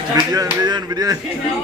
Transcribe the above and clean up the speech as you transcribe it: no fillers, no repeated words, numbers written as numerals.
Video, video, video.